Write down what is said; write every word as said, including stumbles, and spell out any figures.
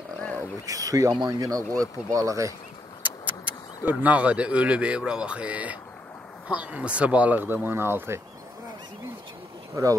Bu su yaman günə qoyub bu balığı. Gör nə qədər ölüb, bura bax. E. Hamısı balıqdır bunun altı. Bura.